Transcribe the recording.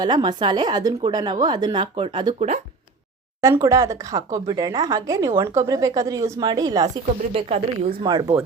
ಮಸಾಲೆ, ಅದನ್ನು ಕೂಡ ನಾವು ಅದನ್ನು ಕೂಡ ಅದಕ್ಕೆ ಹಾಕ್ಕೊಬಿಡೋಣ. ಹಾಗೆ ನೀವು ಒಣಕೊಬ್ಬರಿ ಬೇಕಾದರೂ ಯೂಸ್ ಮಾಡಿ, ಇಲ್ಲ ಹಸಿ ಕೊಬ್ಬರಿ ಬೇಕಾದರೂ ಯೂಸ್ ಮಾಡ್ಬೋದು.